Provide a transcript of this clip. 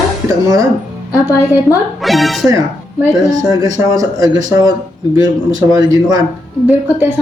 Kita ka mga. Apay, kayat mo? Mayat saya. Mayat nga. Ta sa agasawa, agbirok mo sabali diay kan. Agbirok ka ti